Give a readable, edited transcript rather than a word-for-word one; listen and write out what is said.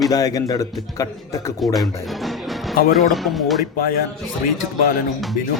സംവിധായകന്റെ അടുത്ത് കട്ടക്ക് കൂടെ ഉണ്ടായിരുന്നു. അവരോടൊപ്പം ഓടിപ്പായാൻ ശ്രീജിത്ത് ബാലനും ബിനു.